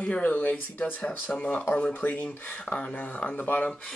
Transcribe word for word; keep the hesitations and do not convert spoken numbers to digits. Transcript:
Here are the legs. He does have some uh, armor plating on uh, on the bottom.